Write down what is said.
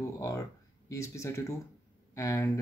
Or ESP32, and